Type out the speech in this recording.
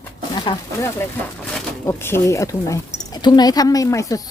นะคะ เลือกเลยค่ะ โอเค เอาถุงไหน ถุงไหนทำใหม่ๆสด